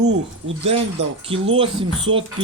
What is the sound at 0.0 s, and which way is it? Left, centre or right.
Speech, right.